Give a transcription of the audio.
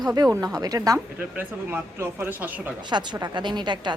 হবে, ওড়না হবে। এটার দাম? এটার প্রাইস হবে মাত্র অফারে 700 টাকা। 700 টাকা। দেন এটা একটা।